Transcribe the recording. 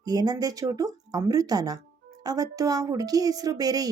ಏನಂದೆ ಚೋಟು, ಅಮೃತನಾ? ಅವತ್ತು ಆ ಹುಡುಗಿ ಹೆಸರು ಬೇರೆ.